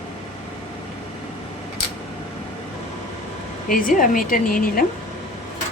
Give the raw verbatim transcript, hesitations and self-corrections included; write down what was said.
এই যে আমি এটা নিয়ে নিলাম।